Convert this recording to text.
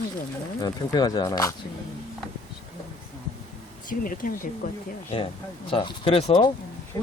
예, 평평하지 않아요, 지금. 지금 이렇게 하면 될 것 같아요. 예. 자, 그래서.